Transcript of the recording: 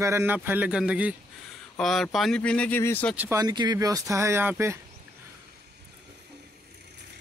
वगैरह ना फैले गंदगी। और पानी पीने की भी, स्वच्छ पानी की भी व्यवस्था है यहाँ पे।